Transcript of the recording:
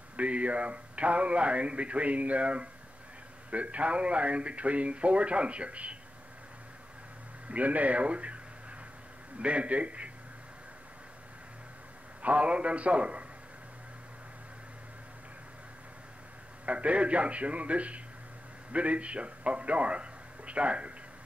The town line between four townships, Glenelg, Bentick, Holland and Sullivan. At their junction, this village of North was started.